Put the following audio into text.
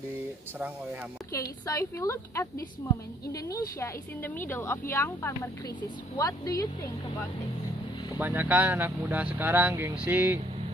Diserang oleh hama. Okay, so if you look at this moment, Indonesia is in the middle of young farmer crisis. What do you think about it? Kebanyakan anak muda sekarang gengsi.